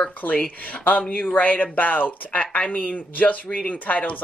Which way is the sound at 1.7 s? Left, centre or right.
Left.